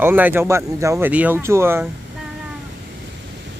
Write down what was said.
Hôm nay cháu bận, cháu phải đi hấu chua.